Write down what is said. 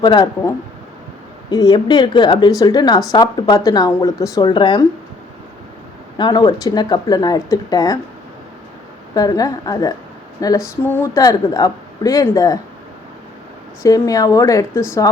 சூப்பராக இருக்கும். இது எப்படி இருக்குது அப்படின்னு சொல்லிட்டு நான் சாப்பிட்டு பார்த்து நான் உங்களுக்கு சொல்கிறேன். நானும் ஒரு சின்ன கப்பில் நான் எடுத்துக்கிட்டேன். பாருங்கள், அதை நல்லா ஸ்மூத்தாக இருக்குது. அப்படியே இந்த சேமியாவோடு எடுத்து.